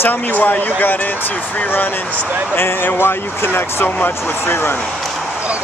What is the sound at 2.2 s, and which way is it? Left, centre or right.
Speech, right.